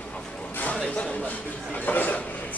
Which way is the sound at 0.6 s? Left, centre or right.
Left.